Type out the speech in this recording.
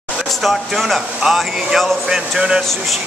Let's talk tuna. Ahi, yellowfin tuna, sushi.